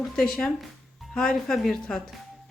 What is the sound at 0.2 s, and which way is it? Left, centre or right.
Speech, centre.